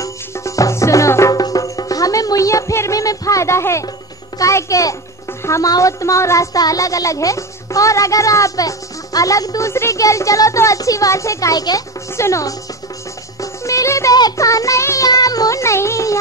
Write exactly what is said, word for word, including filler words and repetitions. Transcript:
सुनो, हमें मुइया फेरवे में फायदा है, काहे के हमाओ तुम्हारा रास्ता अलग अलग है, और अगर आप अलग दूसरी गेल चलो तो अच्छी बात है। काहे के सुनो, मिलबे कन्हैया मुनैया।